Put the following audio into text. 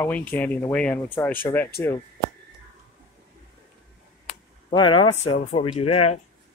Halloween candy in the weigh-in. We'll try to show that too. But also, before we do that,